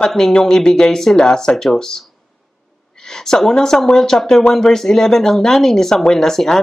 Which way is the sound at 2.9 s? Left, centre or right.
Centre.